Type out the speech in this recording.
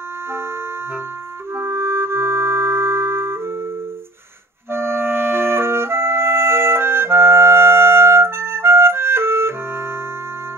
(no speech)